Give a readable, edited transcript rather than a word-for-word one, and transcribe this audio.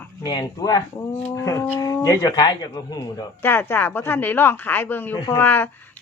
แม่นตัว โอ้ เดี๋ยวจะขายจะก็หูดอก จ้าจ้าบ่ทันได้ลองขายเบิ่งอยู่เพราะว่า